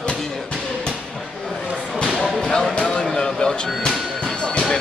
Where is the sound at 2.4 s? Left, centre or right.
Centre.